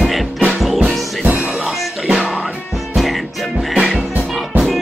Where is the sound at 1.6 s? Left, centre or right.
Centre.